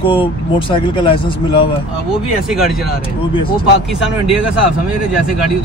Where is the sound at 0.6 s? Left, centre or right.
Centre.